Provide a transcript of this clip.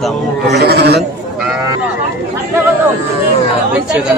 দাম দর্শক শুনলেন। দেখছি এখানে।